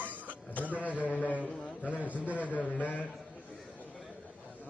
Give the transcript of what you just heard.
சுந்தரராஜ் அவர்களே, தலைவர் சுந்தரராஜ் அவர்களே.